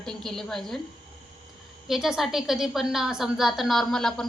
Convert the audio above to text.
Cutting केली पाहिजे. याच्यासाठी कधी पण समजा आता नॉर्मल आपण.